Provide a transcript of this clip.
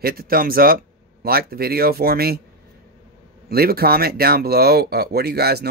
Hit the thumbs up, like the video for me. Leave a comment down below. What do you guys know?